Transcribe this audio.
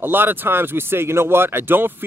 A lot of times we say, you know what, I don't